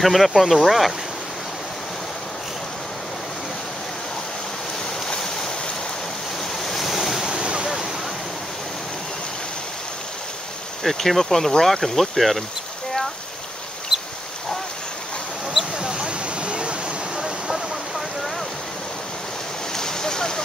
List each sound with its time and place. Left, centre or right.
0.0 s speech: centre
5.0 s waves: centre
6.6 s waves: centre
6.9 s waves: centre
7.2 s waves: right
10.8 s speech: centre
13.9 s a sound: centre
15.8 s mouse: right
16.4 s waterfall: right
17.2 s a sound: centre
19.7 s boat: centre